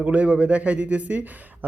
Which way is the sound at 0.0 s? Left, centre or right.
Right.